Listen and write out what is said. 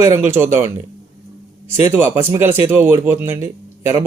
రంగులు చూద్దామండి. సేతువ పసిమికల సేతువ ఓడిపోతుందండి. ఎర్ర.